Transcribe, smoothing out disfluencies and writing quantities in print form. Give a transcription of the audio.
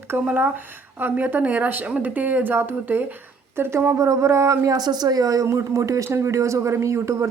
इतकं मला मी आता नैराश्यामध्ये ते जात होते, तर तेव्हा बरोबर मी असंच मोटिवेशनल व्हिडिओज वगैरे मी यूट्यूबवर.